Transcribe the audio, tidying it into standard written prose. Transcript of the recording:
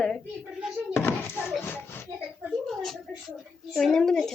Ты предложение хорошее. Я так подумала только что. Ви не будете.